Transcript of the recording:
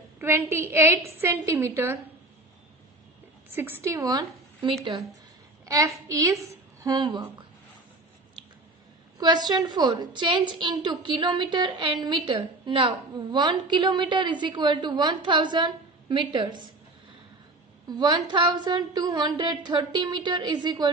28 centimeter, 61 meter. F is homework. Question 4. Change into kilometer and meter. Now 1 kilometer is equal to 1000 meters. 1230 meter is equal